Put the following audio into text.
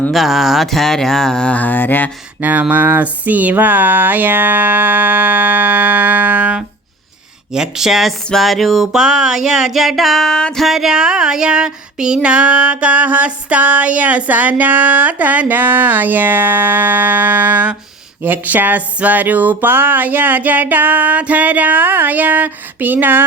గంగాధరాహర నమః శివాయ. యక్షస్వరూపాయ జటాధరాయ పినాకహస్తాయ సనాతనాయ. యక్షస్వరూపాయ జటాధరాయ.